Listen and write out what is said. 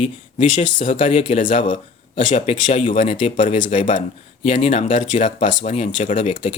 विशेष सहकार्य केलं जावं, अशी अपेक्षा युवा नेते परवेज गैबान यांनी नामदार चिराग पासवान यांच्याकडे व्यक्त केली.